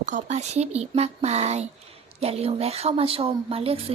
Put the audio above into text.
กอบอาชีพอีกมากมาย อย่าลืมแวะเข้ามาชมมาเลือกซื้อ